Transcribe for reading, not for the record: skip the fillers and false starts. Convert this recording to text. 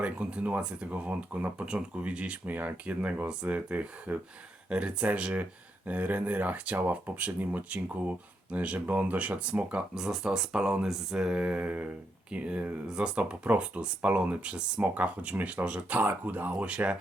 Kontynuację tego wątku. Na początku widzieliśmy, jak jednego z tych rycerzy Rhaenyra chciała w poprzednim odcinku, żeby on dosiadł smoka, został spalony po prostu spalony przez smoka, choć myślał, że tak, udało się.